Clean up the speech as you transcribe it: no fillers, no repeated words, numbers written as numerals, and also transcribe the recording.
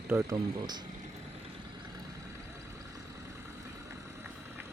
টইটম্বুর।